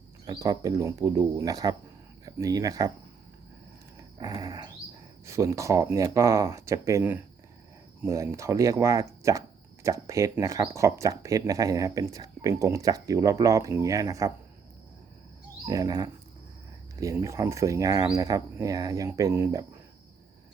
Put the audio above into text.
แล้วก็เป็นหลวงปู่ดูนะครับ แบบนี้นะครับ ส่วนขอบเนี่ยก็จะเป็น เหมือนเขาเรียกว่าจักรเพชรนะครับ ขอบจักรเพชรนะครับเห็นไหมครับเป็นจักรเป็นกงจักรอยู่รอบๆอย่างเงี้ยนะครับ เนี่ยนะฮะ เหรียญมีความสวยงามนะครับเนี่ยยังเป็นแบบ